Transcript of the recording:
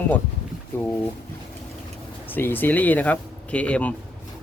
งหมดอยู่ 4 ซีรีส์นะครับ KM